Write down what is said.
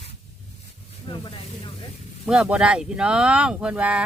เมื่อบ่ได้พี่น้องเอ้ย เมื่อบ่ได้พี่น้องเพิ่นว่า